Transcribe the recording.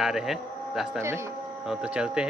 आ रहे हैं रास्ता में, तो चलते हैं।